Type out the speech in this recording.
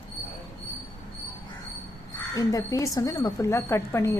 இந்த பீஸ் வந்து நம்ம ஃபுல்லாக கட் பண்ணி